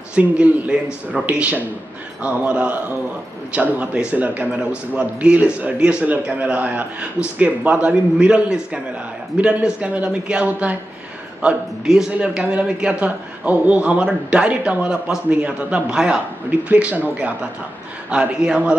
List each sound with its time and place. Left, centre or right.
0.1 s a man's voice: centre
11.4 s a man's voice: centre
16.4 s a man's voice: right